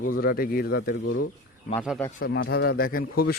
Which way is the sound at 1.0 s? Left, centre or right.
Left.